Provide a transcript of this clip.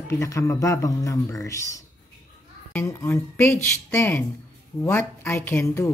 Pinakamababang numbers. And on page 10, what I can do.